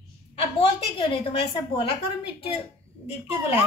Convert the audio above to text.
अब बोलते क्यों नहीं तुम? ऐसा बोला करो, मिट्टी गिट्टी बुलाए।